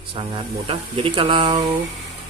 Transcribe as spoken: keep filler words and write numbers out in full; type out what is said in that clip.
Sangat mudah. Jadi kalau